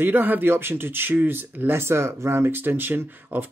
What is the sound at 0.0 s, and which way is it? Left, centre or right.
Speech, right.